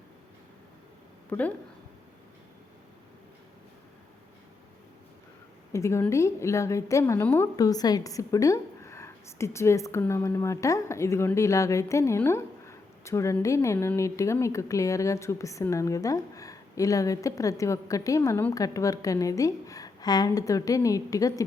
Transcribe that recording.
ఇప్పుడు ఇదిగోండి, ఇలాగైతే మనము టూ సైడ్స్ ఇప్పుడు స్టిచ్ వేసుకున్నాం అన్నమాట. ఇదిగోండి, ఇలాగైతే నేను చూడండి, నేను నీట్గా మీకు క్లియర్గా చూపిస్తున్నాను కదా. ఇలాగైతే ప్రతి ఒక్కటి మనం కట్ వర్క్ అనేది హ్యాండ్ తోటి నీట్గా.